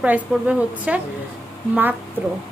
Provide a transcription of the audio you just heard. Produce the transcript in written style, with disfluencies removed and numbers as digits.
Price পড়বে হচ্ছে মাত্র।